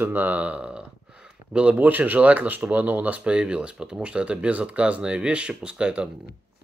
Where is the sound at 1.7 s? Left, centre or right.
Right.